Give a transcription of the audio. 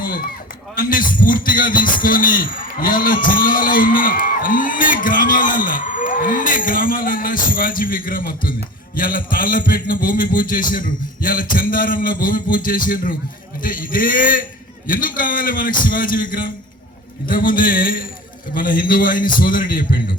అన్ని స్ఫూర్తిగా తీసుకొని ఇవాళ జిల్లాలో ఉన్న అన్ని గ్రామాలల్లో శివాజీ విగ్రహం వస్తుంది. ఇవాళ తాళ్లపేటను భూమి పూజ చేసిండ్రు, ఇవాళ చందారంలో భూమి పూజ చేసిండ్రు. అంటే ఇదే ఎందుకు కావాలి మనకు శివాజీ విగ్రహం? ఇంతకుముందే మన హిందూ వాహిని సోదరుడు చెప్పిండు.